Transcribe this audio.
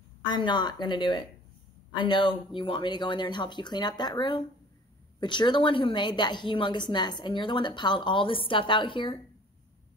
I'm not going to do it. I know you want me to go in there and help you clean up that room, but you're the one who made that humongous mess, and you're the one that piled all this stuff out here.